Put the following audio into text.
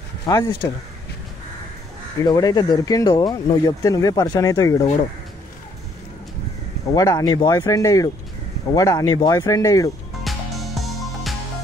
Sister, ఈడొకడైతే దొరికిండో నువ్వు చెప్తే నువ్వే పర్సన్ అవుతావు. ఈడొకడు ఎవడా నీ బాయ్ ఫ్రెండే ఈడు, ఎవడా నీ బాయ్ ఫ్రెండే ఈడు.